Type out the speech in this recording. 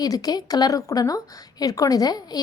ಇದಕ್ಕೆ ಕಲರು ಕೂಡ ಹಿಡ್ಕೊಂಡಿದೆ.